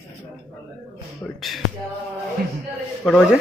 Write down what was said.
কটা বাজে?